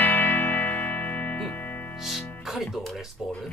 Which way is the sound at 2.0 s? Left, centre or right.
Centre.